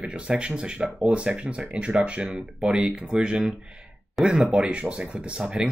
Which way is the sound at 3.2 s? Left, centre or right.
Centre.